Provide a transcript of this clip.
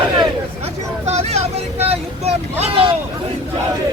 నశించాలి అమెరికా యుద్ధోన్మాదం.